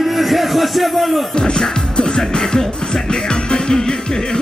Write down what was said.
Xêr xweşê valo.